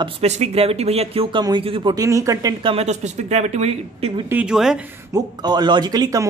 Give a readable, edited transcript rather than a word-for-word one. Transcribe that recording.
अब specific gravity भैया क्यों कम हुई? क्योंकि प्रोटीन ही कंटेंट कम है, तो स्पेसिफिक ग्रेविटी जो है वो लॉजिकली कम।